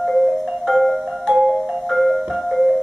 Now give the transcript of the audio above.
(no speech)